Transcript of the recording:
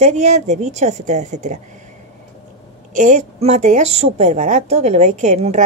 De bichos, etcétera, etcétera. Es material súper barato, que lo veis que en un